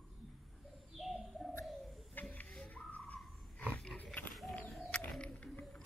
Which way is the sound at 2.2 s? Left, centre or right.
Left.